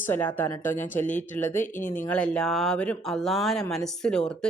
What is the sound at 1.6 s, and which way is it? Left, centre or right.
Speech, left.